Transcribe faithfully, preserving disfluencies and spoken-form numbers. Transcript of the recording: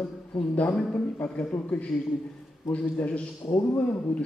Фундаментом и подготовкой жизни, может быть, даже сковываем будущее.